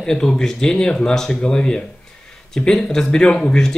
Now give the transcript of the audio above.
Это убеждение в нашей голове. Теперь разберем убеждение.